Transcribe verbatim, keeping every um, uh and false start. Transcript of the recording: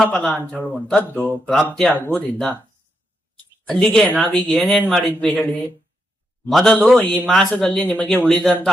ಫಲ ಅಂತ ಹೇಳುವಂಥದ್ದು ಪ್ರಾಪ್ತಿ ಆಗುವುದಿಲ್ಲ. ಅಲ್ಲಿಗೆ ನಾವೀಗ ಏನೇನ್ ಮಾಡಿದ್ವಿ ಹೇಳಿ? ಮೊದಲು ಈ ಮಾಸದಲ್ಲಿ ನಿಮಗೆ ಉಳಿದಂತ.